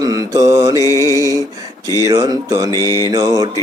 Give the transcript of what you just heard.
চিরন্তনী চিরন্তনী।